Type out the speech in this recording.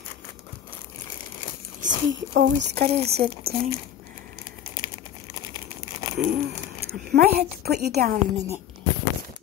You see, he always got his zip thing. I might have to put you down a minute.